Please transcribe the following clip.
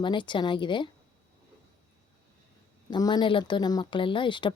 ಚೆನ್ನಾಗಿದೆ. ನಮ್ಮನೇಲಂತೂ ನಮ್ಮ ಮಕ್ಕಳೆಲ್ಲ ಇಷ್ಟ.